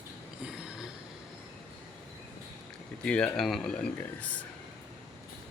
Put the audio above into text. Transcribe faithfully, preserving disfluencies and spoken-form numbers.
Titila lang ng ulan, guys.